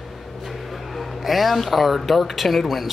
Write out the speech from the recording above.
And our dark tinted windscreen.